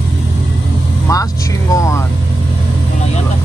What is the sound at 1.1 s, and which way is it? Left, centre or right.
Vehicle, centre.